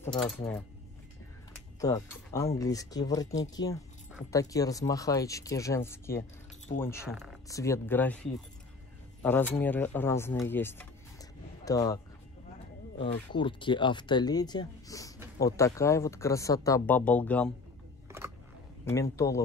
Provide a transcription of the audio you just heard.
Разные. Так, английские воротники. Вот такие размахаечки женские, пончо, цвет графит. Размеры разные есть. Так, куртки Автоледи. Вот такая вот красота, баблгам. Ментоловая.